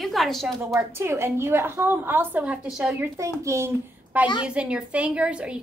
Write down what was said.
You've got to show the work too. And you at home also have to show your thinking by using your fingers, or you